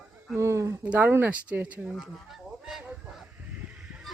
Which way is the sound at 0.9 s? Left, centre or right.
Right.